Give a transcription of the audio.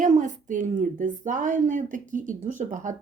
Стильні дизайни такі і дуже багато.